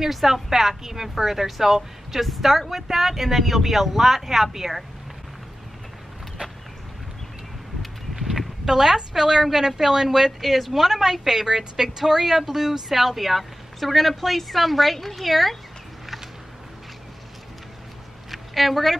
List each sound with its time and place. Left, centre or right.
0.0 s speech: centre
8.6 s speech: centre
10.4 s speech: centre
18.3 s a sound: centre